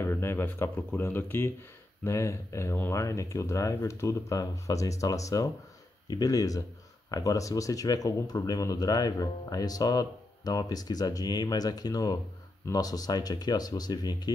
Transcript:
Né? Vai ficar procurando aqui, né? Online aqui o driver, tudo para fazer a instalação e beleza. Agora, se você tiver com algum problema no driver, aí é só dar uma pesquisadinha aí, mas aqui no nosso site aqui, ó, se você vir aqui,